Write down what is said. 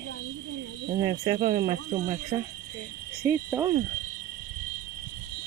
En el cerro de Mactumactzá. Sí, todo.